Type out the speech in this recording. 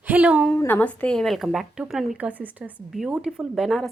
Hello, నమస్తే, welcome back to Pranvika Sisters. Beautiful Banaras.